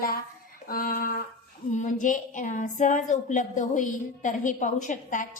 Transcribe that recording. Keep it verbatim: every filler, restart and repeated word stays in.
म्हणजे सहज उपलब्ध होईल. तर हे पाहू शकता.